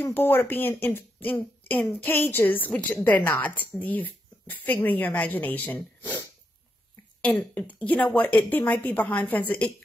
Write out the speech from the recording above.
Bored of being in cages, which they're not. You've figment your imagination. And you know what? They might be behind fences.